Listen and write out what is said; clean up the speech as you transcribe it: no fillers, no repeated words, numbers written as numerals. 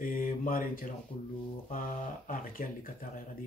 Maren celan kullu xa a xa ke alli kata xa xadi.